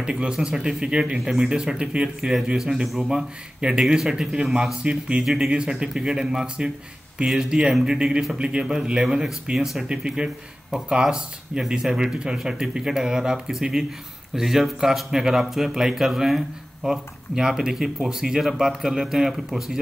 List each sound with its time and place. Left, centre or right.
0.0 s speech: centre
1.2 s speech: centre
1.6 s speech: centre
3.2 s speech: centre